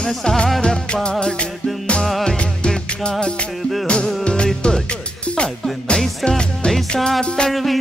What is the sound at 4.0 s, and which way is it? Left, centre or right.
Music, centre.